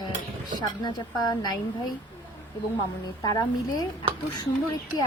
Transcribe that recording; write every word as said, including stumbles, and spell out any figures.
শাবনা চাপা, নাইম ভাই এবং মামুনি, তারা মিলে এত সুন্দর একটি।